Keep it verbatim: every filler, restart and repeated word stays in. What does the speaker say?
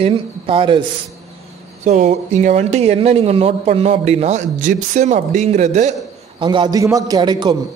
In Paris. So இங்கே வந்துட்டு என்ன நீங்கள் நோட் பண்ணணும் அப்படின்னா, ஜிப்சம் அப்படிங்கிறது அங்கே அதிகமாக கிடைக்கும்.